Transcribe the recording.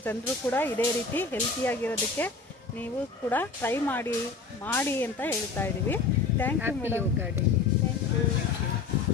ಜನರು ಕೂಡ ಇದೇ ರೀತಿ ಹೆಲ್ತಿಯಾಗಿರೋದಕ್ಕೆ ನೀವು ಕೂಡ ಟ್ರೈ ಮಾಡಿ ಮಾಡಿ ಅಂತ ಹೇಳ್ತಾ ಇದ್ದೀವಿ. Thank you madam. Yoga Day. Thank you.